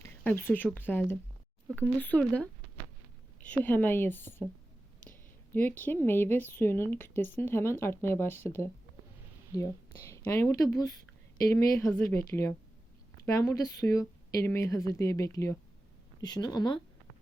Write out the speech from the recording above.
Ay, bu soru çok güzeldi. Bakın bu soruda şu hemen yazısı. Diyor ki meyve suyunun kütlesinin hemen artmaya başladı diyor. Yani burada buz erimeye hazır bekliyor. Ben burada suyu erimeye hazır diye bekliyor düşündüm ama.